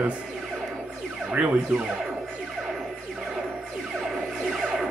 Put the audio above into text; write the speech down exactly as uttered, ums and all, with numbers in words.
Really cool.